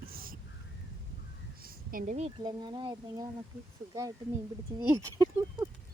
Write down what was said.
എന്റെ വീട്ടിലെങ്ങാനും ആയിരുന്നെങ്കിൽ നമുക്ക് സുഖമായിട്ട് മീൻ പിടിച്ച് ജീവിക്കാമായിരുന്നു.